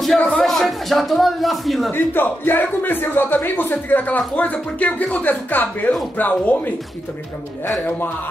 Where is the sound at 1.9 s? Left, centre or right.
Left.